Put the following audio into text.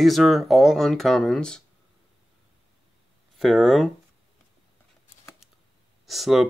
These are all uncommons. Pharaoh, Slow.